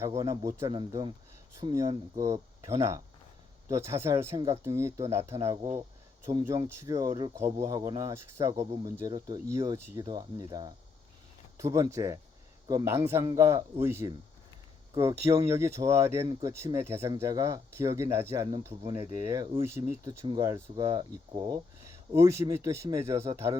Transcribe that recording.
자거나 못 자는 등 수면 변화, 또 자살 생각 등이 또 나타나고 종종 치료를 거부하거나 식사 거부 문제로 또 이어지기도 합니다. 두 번째, 망상과 의심. 기억력이 저하된 치매 대상자가 기억이 나지 않는 부분에 대해 의심이 또 증가할 수가 있고, 의심이 또 심해져서 다른